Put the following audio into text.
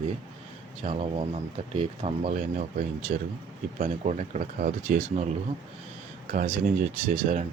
చాలా బాగుంది. అంతా టేకు స్తంభాలు అన్నీ ఉపయోగించారు. ఈ పని కూడా ఇక్కడ కాదు, చేసిన వాళ్ళు కాశీ నుంచి వచ్చి చేశారంట.